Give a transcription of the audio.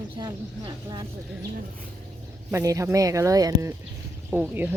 ชาติหากลานปลูกอยู่เฮือน บัดนี้ทำแม่ก็เลยอัน ปลูกอยู่